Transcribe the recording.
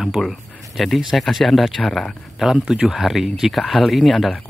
Jadi saya kasih Anda cara dalam 7 hari, jika hal ini Anda lakukan.